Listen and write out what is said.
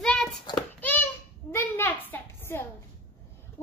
That in the next episode.